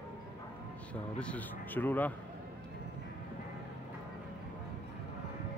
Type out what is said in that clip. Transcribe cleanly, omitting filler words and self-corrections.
So this is Cholula.